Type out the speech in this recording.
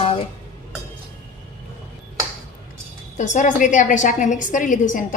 આવે. તો સરસ રીતે આપણે શાકને મિક્સ કરી લીધું છે. અને